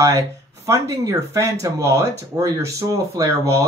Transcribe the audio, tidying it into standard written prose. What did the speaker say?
By funding your Phantom wallet or your Solflare wallet.